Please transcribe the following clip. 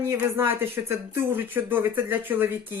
Ви знаєте, що це дуже чудові, це для чоловіків.